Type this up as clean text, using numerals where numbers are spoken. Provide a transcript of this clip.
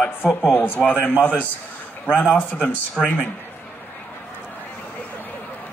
Like footballs while their mothers ran after them screaming.